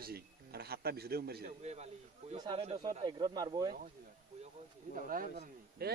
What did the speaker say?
আৰু 7টা 20তে সোমাইছে। 10:30ত 11ত মাৰবই।